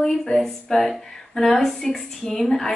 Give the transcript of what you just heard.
Believe this, but when I was 16, I